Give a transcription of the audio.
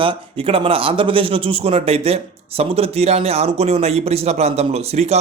ఇక్కడ మన ఆంధ్రప్రదేశ్లో చూసుకున్నట్టయితే సముద్ర తీరాన్ని ఆనుకొని ఉన్న ఈ పరిసర ప్రాంతంలో.